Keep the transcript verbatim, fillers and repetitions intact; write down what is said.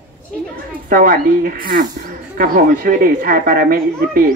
สวัสดีครับกับผมชื่อเด็กชายปรเมศอิจิปิ